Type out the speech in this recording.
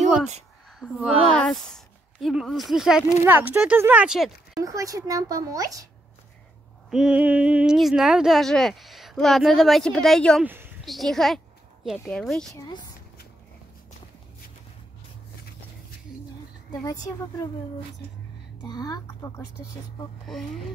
Вас. И восклицательный знак. Что это значит? Он хочет нам помочь? Не знаю даже. Ладно, давайте подойдем. Тихо. Я первый. Сейчас. Давайте я попробую его взять. Так, пока что все спокойно.